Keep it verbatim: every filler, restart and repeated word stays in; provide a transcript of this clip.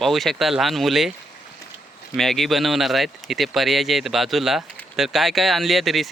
पाहू शकता, लहान मुले मॅगी बनवणार आहेत. इथे पर्याय आहेत बाजूला. तर काय काय आणली आहेत रेसिपी?